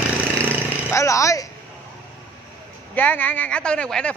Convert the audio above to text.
Quẹo lại. Ra ngã tư này quẹo tay.